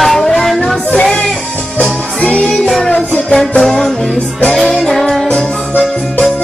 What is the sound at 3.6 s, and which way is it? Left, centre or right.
Music, centre.